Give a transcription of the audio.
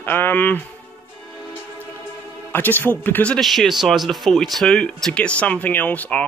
I just thought because of the sheer size of the 42, to get something else